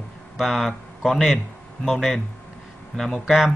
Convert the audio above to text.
và có nền, màu nền là màu cam.